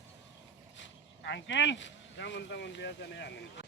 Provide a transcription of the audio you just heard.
Uncle, যেমন তেমন বিয়া জানে আনেন।